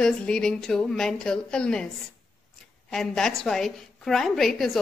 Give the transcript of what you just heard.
Leading to mental illness. And that's why crime rate is